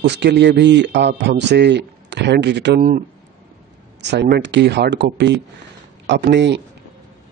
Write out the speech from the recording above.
उसके लिए भी आप हमसे hand written assignment की हार्ड कॉपी अपनी।